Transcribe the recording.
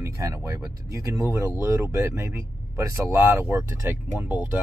Any kind of way, but you can move it a little bit maybe, but it's a lot of work to take one bolt out.